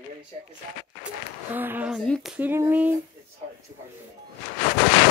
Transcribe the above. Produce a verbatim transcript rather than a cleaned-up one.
Are you kidding me? It's hard, too hard for me.